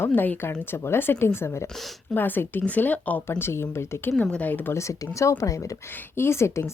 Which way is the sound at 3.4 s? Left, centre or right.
Left.